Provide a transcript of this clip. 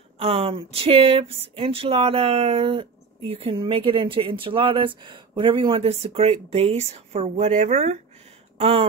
Chips, enchilada. You can make it into enchiladas, whatever you want. This is a great base for whatever.